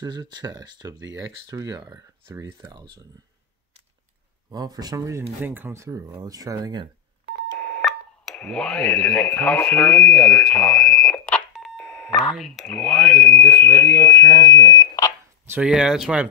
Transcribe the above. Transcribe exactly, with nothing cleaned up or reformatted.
This is a test of the X three R three thousand. Well, for some reason it didn't come through. Well, let's try that again. Why didn't it come through the other time? Why, why didn't this radio transmit? So yeah, that's why I'm